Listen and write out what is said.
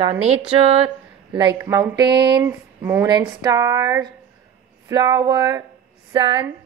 Nature like mountains, moon and stars, flower, sun.